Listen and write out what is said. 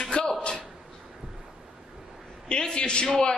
Sukkot. If Yeshua